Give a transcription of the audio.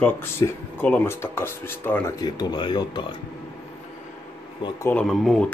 Kaksi, kolmesta kasvista ainakin tulee jotain. Nuo kolme muuta.